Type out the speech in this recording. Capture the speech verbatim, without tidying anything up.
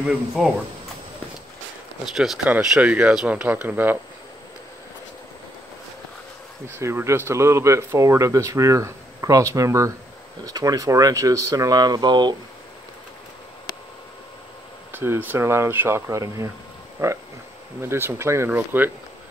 Moving forward. Let's just kind of show you guys what I'm talking about. You see we're just a little bit forward of this rear cross member. It's twenty-four inches, center line of the bolt to center line of the shock right in here. All right, let me do some cleaning real quick.